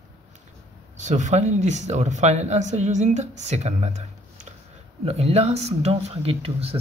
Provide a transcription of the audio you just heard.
So finally, this is our final answer using the second method. Now in last, don't forget to